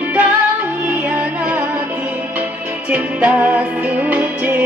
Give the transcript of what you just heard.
Kau hianati cinta suci.